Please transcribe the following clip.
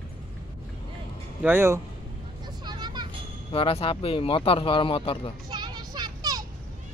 Ya ayo. Suara sapi, motor, suara motor tuh. Suara sate.